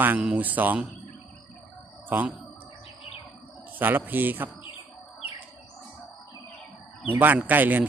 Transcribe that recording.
างหมู่2ของ สารภีครับ หมู่บ้านใกล้เรือน